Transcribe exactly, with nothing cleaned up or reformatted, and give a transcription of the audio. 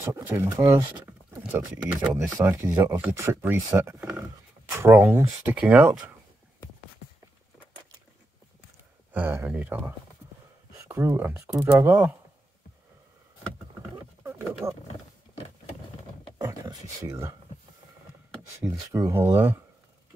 Tucked in first. It's actually easier on this side because you don't have the trip reset prong sticking out. Uh, we need our screw and screwdriver. I can actually see the see the screw hole there.